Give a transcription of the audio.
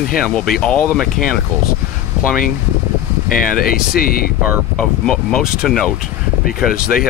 Him will be all the mechanicals. Plumbing and AC are of most to note because they